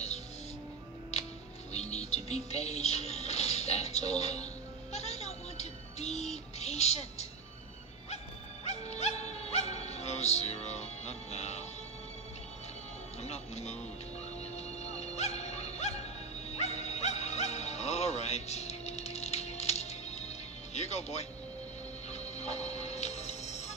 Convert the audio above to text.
We need to be patient, that's all. But I don't want to be patient. Oh, Zero, not now. I'm not in the mood. All right. Here you go, boy.